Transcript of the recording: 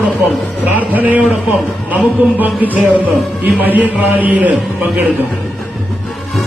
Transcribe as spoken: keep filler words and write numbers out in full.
പ്രാർത്ഥനയോടൊപ്പം നമുക്കും പങ്കുചേർന്ന് ഈ മരിയൻ റാലിയിൽ പങ്കെടുക്കാം.